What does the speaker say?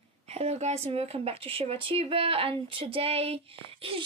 Hello guys and welcome back to Shiva Tuber, and today is